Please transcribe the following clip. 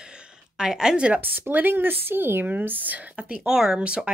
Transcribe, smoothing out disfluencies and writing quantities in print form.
I ended up splitting the seams at the arm, so I